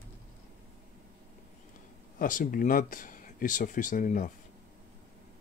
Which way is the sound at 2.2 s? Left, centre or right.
Left.